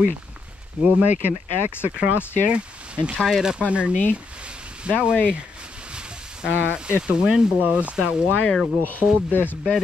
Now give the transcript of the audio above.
We'll make an X across here and tie it up underneath. That way, if the wind blows, that wire will hold this.